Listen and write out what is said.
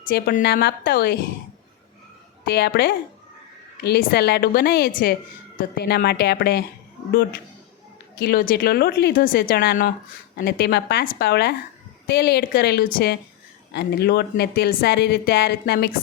જે પણ નામ આપતા હોય તે આપણે લીસા લાડુ બનાવીએ છીએ. તો તેના માટે આપણે 1.5 કિલો જેટલો લોટ લીધો છે ચણાનો અને તેમાં 5 પાવડા તેલ એડ કરેલું છે અને લોટને તેલ સારી રીતે આ રીતના મિક્સ.